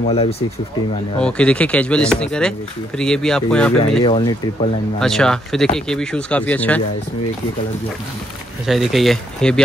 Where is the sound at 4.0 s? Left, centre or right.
Centre.